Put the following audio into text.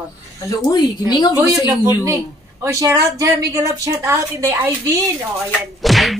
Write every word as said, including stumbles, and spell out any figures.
Alo, uy, gimingaw sa Kuyog na po inyo. ni. Oh, shout out dyan, mega love shout out Inday Ivin. Oh, ayan.